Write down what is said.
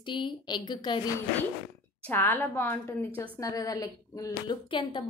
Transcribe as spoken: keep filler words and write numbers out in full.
Egg curry ఇది చాలా బాగుంటుంది. చూస్తున్నారు కదా లుక్ ఎంత.